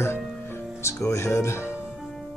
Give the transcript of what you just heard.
Let's go ahead.